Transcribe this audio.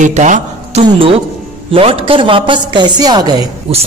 बेटा, तुम लोग लौटकर वापस कैसे आ गए?